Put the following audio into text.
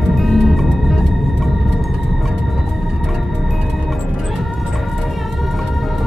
(no speech)